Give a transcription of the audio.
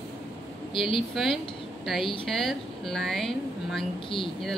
Elephant, tiger, lion, monkey.